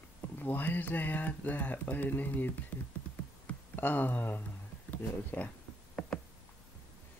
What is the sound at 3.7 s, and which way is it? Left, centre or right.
Speech, left.